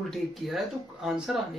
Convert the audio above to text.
Take किया है तो आंसर आने।